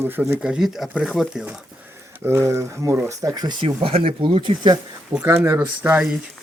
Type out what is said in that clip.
Що не кажіть, а прихватило мороз. Так що сівба не вийде, поки не розтаїть.